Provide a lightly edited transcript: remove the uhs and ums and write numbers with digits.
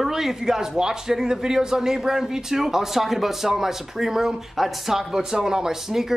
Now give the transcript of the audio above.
Literally, if you guys watched any of the videos on Name Brand V2, I was talking about selling my Supreme room. I had to talk about selling all my sneakers.